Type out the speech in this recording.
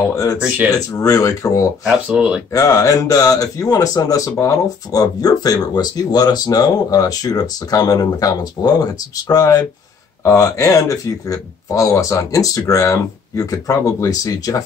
Appreciate it. It's really cool. Absolutely. Yeah, and if you want to send us a bottle of your favorite whiskey, let us know. Shoot us a comment in the comments below. Hit subscribe. And if you could follow us on Instagram, you could probably see Jeff.